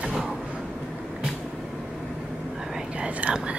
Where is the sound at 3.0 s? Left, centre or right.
Right.